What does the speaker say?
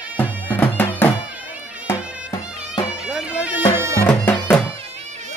(no speech)